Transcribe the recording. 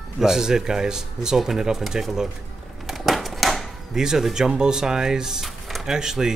This is it, guys. Let's open it up and take a look. These are the jumbo size. Actually,